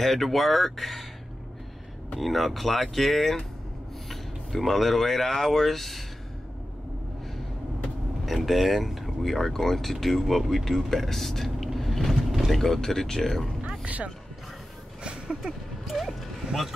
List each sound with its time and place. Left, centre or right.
0.0 s speech: centre
2.1 s speech: centre
8.3 s speech: centre
13.8 s speech: right
15.0 s a sound: right
15.4 s speech: centre